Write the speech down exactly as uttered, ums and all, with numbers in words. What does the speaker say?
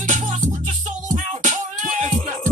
Bust with your solo alcohol.